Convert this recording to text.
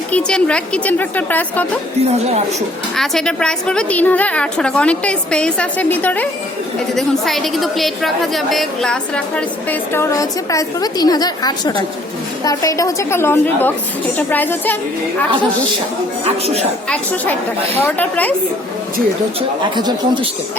Kitchen rack, kitchen র্যাকটার price কত? 3800। আচ্ছা, এটার প্রাইস পড়বে 3800 টাকা। অনেকটা স্পেস আছে ভিতরে। এই যে দেখুন, সাইডে কিন্তু প্লেট রাখা যাবে, গ্লাস রাখার স্পেসটাও রয়েছে। প্রাইস পড়বে 3800 টাকা। তারপর এটা হচ্ছে একটা লন্ড্রি বক্স, এটা প্রাইস হচ্ছে 860। 860। 860 টাকা। বড়টার প্রাইস? জি, এটা হচ্ছে 1050 টাকা।